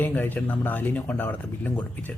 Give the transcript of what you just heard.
കഴിച്ചിട്ട് നമ്മുടെ അലിനെ കൊണ്ട് അവിടുത്തെ ബില്ലും കൊടുപ്പിച്ച്.